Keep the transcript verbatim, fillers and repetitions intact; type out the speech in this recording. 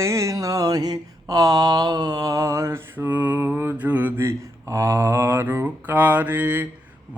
নাহি আসো যদি আর কারে।